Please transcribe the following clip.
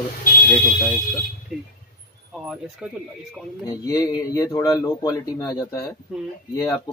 Rate होता है इसका। ठीक। और इसका जो इस कॉलम में ये थोड़ा लो क्वालिटी में आ जाता है। ये आपको।